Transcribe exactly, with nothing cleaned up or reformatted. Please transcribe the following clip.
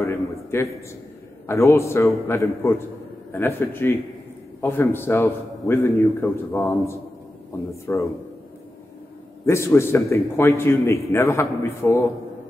Him with gifts, and also let him put an effigy of himself with a new coat of arms on the throne. This was something quite unique, never happened before.